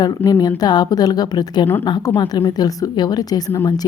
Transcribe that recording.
నేను ఎంత ఆపుదలగా బ్రతికానో నాకు మాత్రమే తెలుసు. ఎవరు చేసిన మంచి.